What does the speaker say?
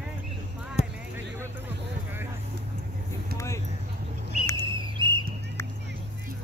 Hey, you went through the hole, guys. Point.